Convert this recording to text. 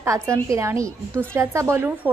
टाचन पिराणी दुसऱ्याचा बलून.